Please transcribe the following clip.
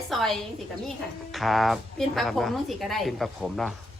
ซอยจังซี่ก็มีค่ะ ครับ ปิ้นปักผมจังซี่ก็ได้ ปิ้นปักผมเนาะ